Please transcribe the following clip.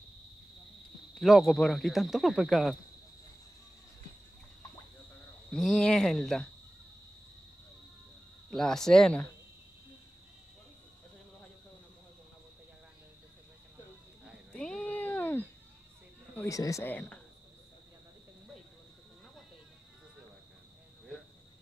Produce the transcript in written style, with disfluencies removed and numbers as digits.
Loco, pero aquí están todos los pescados. Mierda. La cena. Damn. Hoy se cena.